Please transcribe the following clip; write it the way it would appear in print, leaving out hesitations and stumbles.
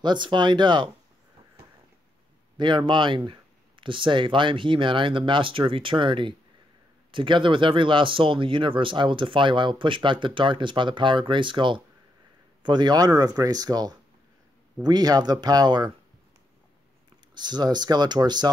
Let's find out. They are mine to save. I am He-Man. I am the master of eternity. Together with every last soul in the universe, I will defy you. I will push back the darkness by the power of Greyskull. For the honor of Grayskull, we have the power. Skeletor.